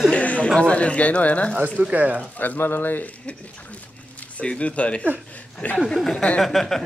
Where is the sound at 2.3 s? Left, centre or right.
Left.